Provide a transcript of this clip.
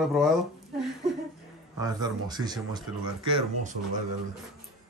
Lo he probado. Ah, está hermosísimo este lugar. Qué hermoso lugar, de verdad.